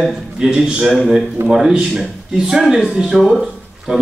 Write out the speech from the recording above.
Wiedzieć, że my umarliśmy. Die Sünde ist nicht tot. To